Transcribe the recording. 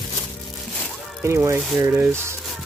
Anyway, here it is.